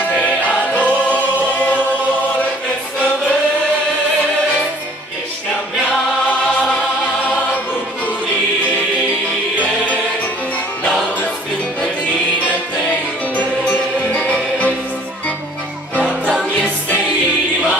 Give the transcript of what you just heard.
Te ador, te slăvesc, ești a mea bucurie, laudă-ți cânt pe tine, te iubesc. A ta este inima.